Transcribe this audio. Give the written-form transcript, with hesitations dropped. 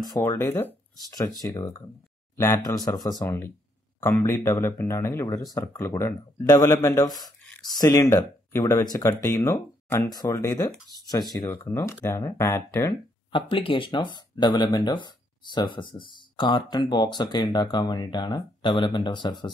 Fold ചെയ്ത് stretch ചെയ്ത് വെക്കുന്നു. Lateral surface only. Complete development ആണെങ്കിൽ ഇവിടെ ഒരു സർക്കിൾ കൂടെ ഉണ്ടാവും. Development of cylinder ഇവിടെ വെച്ച് കട്ട് ചെയ്യുന്നു, അൺഫോൾഡ് ചെയ്ത് സ്ട്രെച്ച് ചെയ്ത് വെക്കുന്നു. ഇതാണ് pattern. Application of development of surfaces. Carton box ഒക്കെ ഉണ്ടാക്കാൻ വേണ്ടിയിട്ടാണ് development of surface.